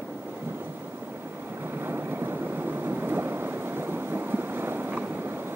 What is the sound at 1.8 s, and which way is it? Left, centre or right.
Boat, right.